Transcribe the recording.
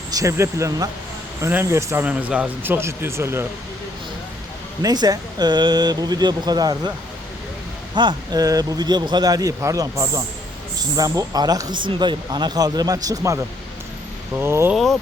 Çevre planına önem göstermemiz lazım. Çok ciddi söylüyorum. Neyse, bu video bu kadardı. Bu video bu kadar değil. Pardon. Şimdi ben bu ara kısımdayım. Ana kaldırıma çıkmadım. Hop.